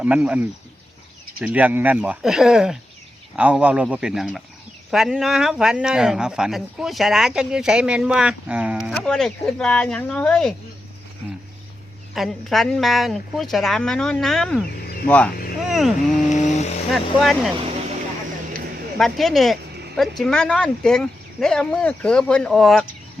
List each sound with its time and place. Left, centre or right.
0.0 s speech: centre
12.1 s speech: centre
14.8 s a sound: left
15.0 s speech: centre
16.3 s speech: left
16.9 s speech: centre
18.9 s speech: centre